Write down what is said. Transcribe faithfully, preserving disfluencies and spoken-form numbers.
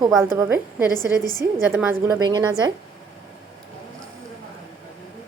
খুব আলতোভাবে নেড়ে ছেড়ে দিছি যাতে মাছগুলো ভেঙে না যায়।